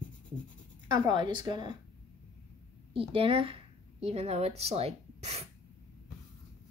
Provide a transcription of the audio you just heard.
I'm probably just gonna eat dinner, even though it's like.